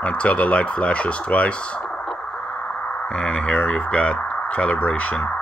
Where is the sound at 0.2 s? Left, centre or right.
Left.